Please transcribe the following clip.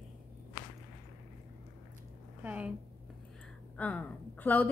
Okay. Clothing.